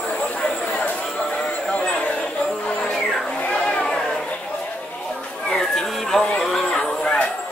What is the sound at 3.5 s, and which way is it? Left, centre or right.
Vehicle, centre.